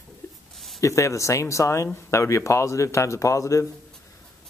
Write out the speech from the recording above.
If they have the same sign, that would be a positive times a positive.